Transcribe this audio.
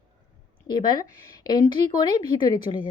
এবার এন্ট্রি করে ভিতরে চলে।